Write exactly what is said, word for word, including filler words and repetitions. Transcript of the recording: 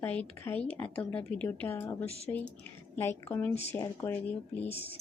Byte খাই, আর তোমরা ভিডিওটা অবশ্যই like, comment, share করে দিও প্লিজ।